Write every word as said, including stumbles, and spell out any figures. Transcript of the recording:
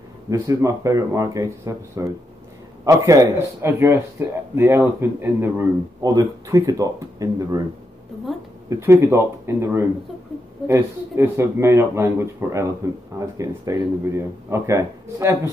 This is my favourite Mark Gatiss episode. Okay, let's address the, the elephant in the room, or the Tweakadop in the room. The what? The Tweakadop in the room. What's a, what's it's, it's a made-up language for elephant. Oh, it's getting stayed in the video. Okay. This episode.